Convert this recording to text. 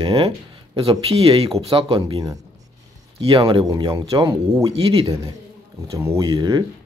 그래서 PA 곱사건 B는 이항을 해보면 0.51이 되네. 0.51.